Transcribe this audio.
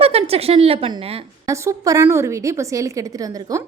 கன்ஸ்ட்ரக்ஷனில் பண்ண சூப்பரான ஒரு வீடு இப்போ சேலுக்கு எடுத்துகிட்டு வந்திருக்கோம்.